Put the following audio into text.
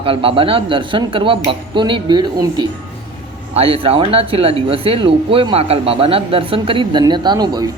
મહાકાલ બાબાના દર્શન કરવા ભક્તોની ભીડ ઉમટી. આજે શ્રાવણના છેલ્લા દિવસે લોકોએ મહાકાલ બાબાના દર્શન કરી ધન્યતા અનુભવી.